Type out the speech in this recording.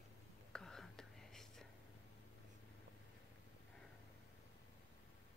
Kocham to miejsce.